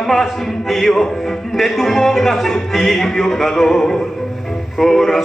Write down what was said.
Más sintió de tu boca su tibio calor. Corazón.